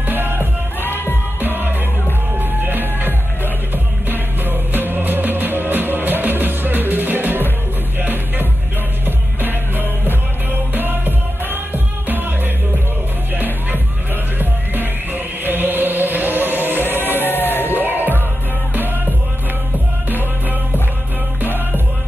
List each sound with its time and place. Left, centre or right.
0.0 s music: right
0.7 s music: left
1.4 s music: right
17.2 s crowd: left
17.6 s music: right
21.4 s music: right